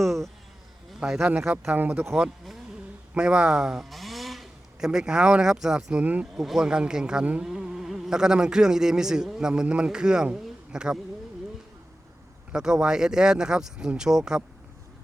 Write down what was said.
ร์ หลายท่านนะครับ ทางมอเตอร์คอร์ส ไม่ว่า MX House นะครับสนับสนุนอุปกรณ์การแข่งขัน แล้วก็น้ำมันเครื่อง ED มิสึสนับสนุนน้ำมันเครื่องนะครับ แล้วก็ YSS นะครับสนับสนุนโช้คครับ